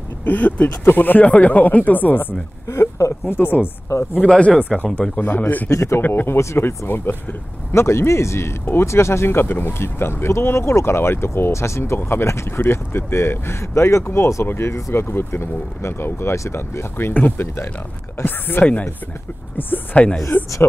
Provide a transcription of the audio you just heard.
適当な。いやいや、本当そうですね。本当そうです。僕大丈夫ですか、本当にこんな話。いいと思う。面白い質問だって。なんかイメージ、お家が写真家っていうのも聞いてたんで、子供の頃から割とこう写真とかカメラに触れ合ってて、大学もその芸術学部っていうのもなんかお伺いしてたんで、作品撮ってみたいな。一切ないですね。一切ないです。じゃ